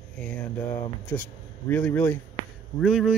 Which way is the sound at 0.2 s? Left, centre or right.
Centre.